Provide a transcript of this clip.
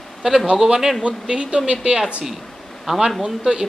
তাহলে ভগবানের মধ্যেই তো মেতে আছি, আমার মন তো।